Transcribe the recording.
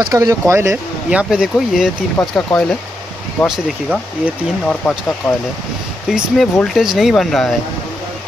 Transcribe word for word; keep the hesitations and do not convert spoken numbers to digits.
पाँच का जो कॉयल है यहाँ पे देखो, ये तीन पाँच का कॉयल है, गौर से देखिएगा, ये तीन और पाँच का कॉयल है। तो इसमें वोल्टेज नहीं बन रहा है।